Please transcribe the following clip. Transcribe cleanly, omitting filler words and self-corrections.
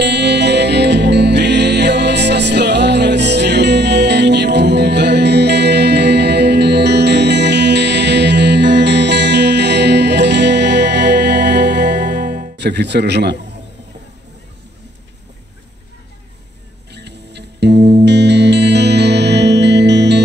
Ты ее со старостью не путай. Офицера жена.